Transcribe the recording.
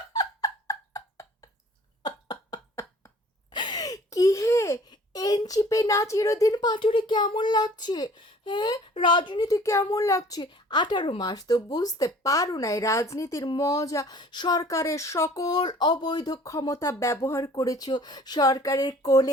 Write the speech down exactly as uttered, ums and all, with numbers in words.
কি হে এনচিপে নাসিরুদ্দিন পাটোয়ারি কেমন লাগছে? হ্যাঁ, রাজনীতি কেমন লাগছে? আঠারো মাস তো বুঝতে পারো নাই রাজনীতির মজা। সরকারের সকল অবৈধ ক্ষমতা ব্যবহার করেছো, সরকারের কোলে।